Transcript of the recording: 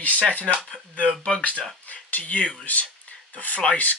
Setting up the Bugsta to use the Fly.